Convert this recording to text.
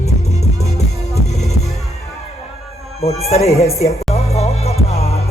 มนต์เสน่ห์แห่งเสียงร้องของขับขาน